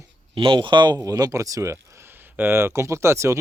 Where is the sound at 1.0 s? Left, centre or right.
Right.